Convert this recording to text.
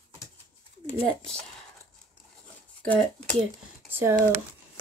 Let's go. So.